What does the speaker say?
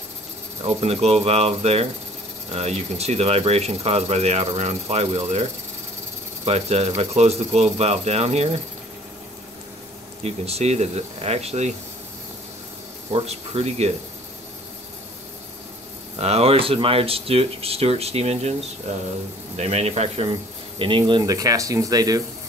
Open the globe valve there. You can see the vibration caused by the outer round flywheel there. But if I close the globe valve down here, you can see that it actually works pretty good. I always admired Stuart steam engines. They manufacture them in England, the castings they do.